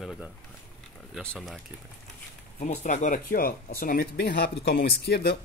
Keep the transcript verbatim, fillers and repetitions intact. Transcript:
De acionar aqui. Vou mostrar agora aqui, ó, acionamento bem rápido com a mão esquerda.